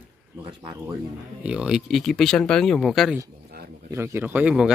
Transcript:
Bongkar separuh ini. Yo iki pisan paling yo bongkar iki. Bongkar, bongkar. Kira-kira koyo bongkar.